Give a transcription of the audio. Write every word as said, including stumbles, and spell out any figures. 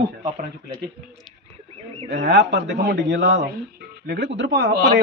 अपना चुक्की लैचे। है पर देखो मुंडी कि'यां ला दा। लेकिन कुद्धर पा परे।